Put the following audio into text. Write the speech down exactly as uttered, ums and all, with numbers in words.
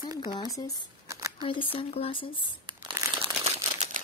Sunglasses. Are the sunglasses?